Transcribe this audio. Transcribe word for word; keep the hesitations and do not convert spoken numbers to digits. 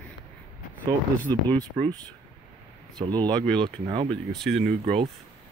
So this is the blue spruce. It's a little ugly looking now, but you can see the new growth.